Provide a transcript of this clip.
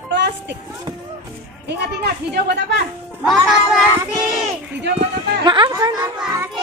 Plastik. Ingat-ingat, hijau buat apa? Botol plastik. Hijau buat apa? Maaf kan.